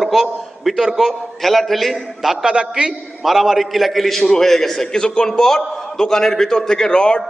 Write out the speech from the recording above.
বিতর্ক, ঠেলাঠেলি, ধাক্কাধাক্কি, মারামারি, কিলাকিলি শুরু হয়ে গেছে। কিছুক্ষণ পর দোকানের ভিতর থেকে রড,